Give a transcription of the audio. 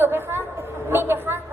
เพคะ มีเพคะ